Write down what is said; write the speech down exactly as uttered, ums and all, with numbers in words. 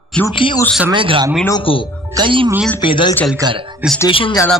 क्योंकि उस समय ग्रामीणों को कई मील पैदल चलकर स्टेशन जाना।